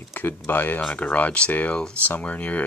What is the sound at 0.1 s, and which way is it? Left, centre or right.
Speech, left.